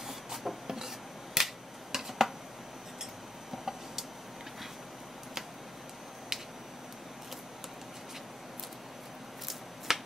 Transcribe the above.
(no speech)